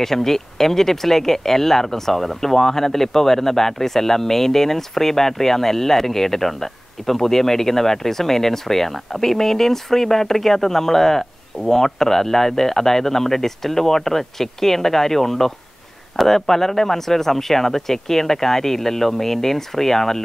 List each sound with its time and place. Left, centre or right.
0.0 s speech: centre